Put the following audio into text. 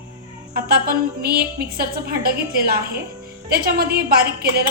आता मी एक मिक्सरचं भांडं घेतलेलं आहे, त्याच्यामध्ये बारीक केलेलं.